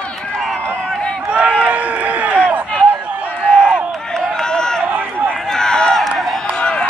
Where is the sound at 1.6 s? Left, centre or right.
Right.